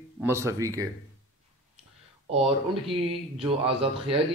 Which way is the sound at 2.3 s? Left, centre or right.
Centre.